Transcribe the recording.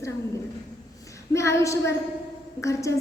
राहून गेलं. मी आयुष्यभर घरच्या.